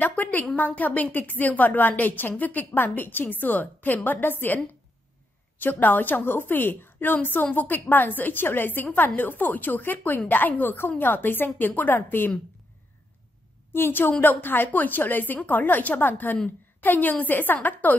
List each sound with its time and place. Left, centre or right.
0.0 s a woman's voice: left
5.6 s a woman's voice: left
13.7 s a woman's voice: left